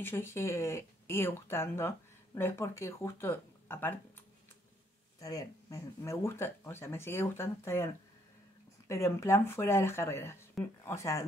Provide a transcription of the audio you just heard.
Y yo dije, sigue gustando. No es porque justo, aparte, está bien, me gusta, o sea, me sigue gustando, está bien. Pero en plan fuera de las carreras. O sea,